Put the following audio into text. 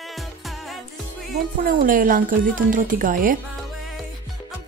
Vom pune uleiul la încălzit într-o tigaie.